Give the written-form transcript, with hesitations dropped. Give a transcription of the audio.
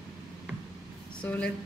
So let